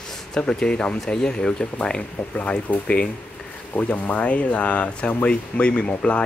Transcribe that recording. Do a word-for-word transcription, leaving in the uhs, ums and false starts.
Shop Đồ Chơi Di Động sẽ giới thiệu cho các bạn một loại phụ kiện của dòng máy là Xiaomi Mi mười một Lite.